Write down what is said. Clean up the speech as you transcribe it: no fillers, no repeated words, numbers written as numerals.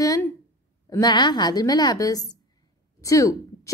مع هذه الملابس. 2.